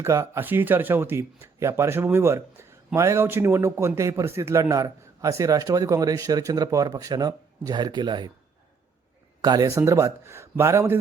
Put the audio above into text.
का, अशीही चर्चा होती. या पार्श्वभूमीवर माळेगावची निवडणूक कोणत्याही परिस्थितीत लढणार असे राष्ट्रवादी काँग्रेस शरदचंद्र पवार पक्षानं जाहीर केलं आहे. काल या संदर्भात बारामती.